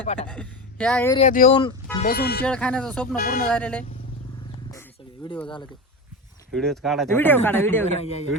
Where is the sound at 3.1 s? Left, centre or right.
Left.